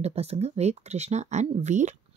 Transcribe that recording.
பசங்க வேத் கிருஷ்ணா அண்ட் வீர்.